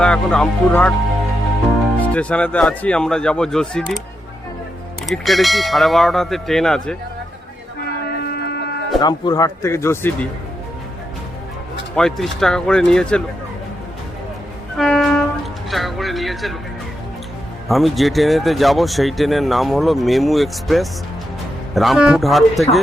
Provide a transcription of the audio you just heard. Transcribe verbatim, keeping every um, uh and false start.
এখন রামপুরহাট স্টেশনেতে আছি, আমরা যাব জসিডি। টিকিট কেটেছি, সাড়ে বারোটাতে ট্রেন আছে রামপুরহাট থেকে জসিডি। পঁয়ত্রিশ টাকা করে নিয়েছে, টাকা করে নিয়েছে। আমি যে ট্রেনেতে যাব সেই ট্রেনের নাম হলো মেমু এক্সপ্রেস। রামপুরহাট থেকে।